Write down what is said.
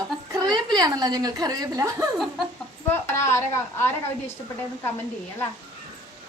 കറിവേപ്പിലയാണല്ലോ ഞങ്ങൾ, കറിവേപ്പില. അപ്പൊ ആരെ കവിത ഇഷ്ടപ്പെട്ടതെന്ന് കമന്റ് ചെയ്യാം അല്ലേ?